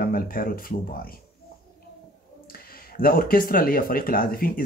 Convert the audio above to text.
لما ال parrot flew by. The orchestra اللي هي فريق العازفين.